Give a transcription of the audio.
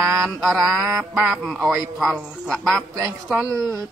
នដរាបាបអោយផល ខ្លះបាបសេះខ្សល។